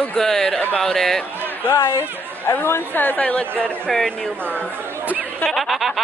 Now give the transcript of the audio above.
Good about it. Guys, everyone says I look good for a new mom.